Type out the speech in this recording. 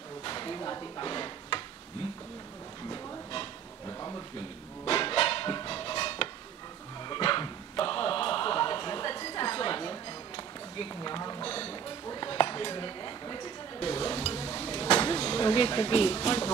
여기 고기 빨리 다.